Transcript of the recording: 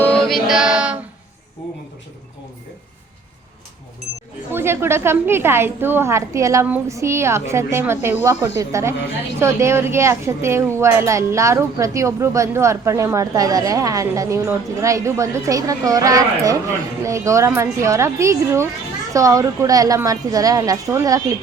ಗೋವಿಂದ. ಹೂವು ಮತ್ತು ಅಕ್ಷತೆ ಕುತ್ಕೊಂಡ್ಬಂದ್ರಿ. ಪೂಜೆ ಕೂಡ ಕಂಪ್ಲೀಟ್ ಆಯಿತು. ಆರತಿ ಎಲ್ಲ ಮುಗಿಸಿ ಅಕ್ಷತೆ ಮತ್ತು ಹೂವು ಕೊಟ್ಟಿರ್ತಾರೆ. ಸೊ ದೇವರಿಗೆ ಅಕ್ಷತೆ, ಹೂವು ಎಲ್ಲ ಎಲ್ಲರೂ ಪ್ರತಿಯೊಬ್ಬರು ಬಂದು ಅರ್ಪಣೆ ಮಾಡ್ತಾ ಇದ್ದಾರೆ. ಆ್ಯಂಡ್ ನೀವು ನೋಡ್ತಿದ್ದೀರಾ, ಇದು ಬಂದು ಚೈತ್ರಕ್ಕ ಅವರ ಅತ್ತೆ, ಗೌರಮ್ಮ ಆಂಟಿಯವರ ಬೀಗರು. ಸೊ ಅವರು ಕೂಡ ಎಲ್ಲ ಮಾಡ್ತಿದ್ದಾರೆ. And ಅಷ್ಟೊಂದೆಲ್ಲ clip.